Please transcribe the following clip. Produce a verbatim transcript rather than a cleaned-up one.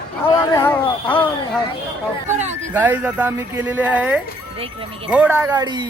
हाव आम्ही, हाव हाव हाव आम्ही, हाव हाव. गाईज, आता आम्ही केलेले आहे घोडा गाडी.